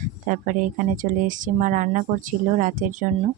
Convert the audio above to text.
তারপরে এখানে চলে এসেছি, মা রান্না করছিল রাতের জন্য।